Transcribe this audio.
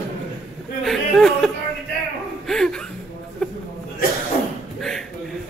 The man is already down.